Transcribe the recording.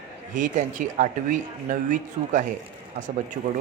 ही त्यांची आठवी नववी चूक आहे असं बच्चू कडू.